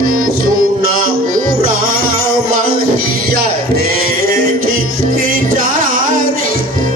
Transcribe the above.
सुनहु राम हिया देखी विचारी।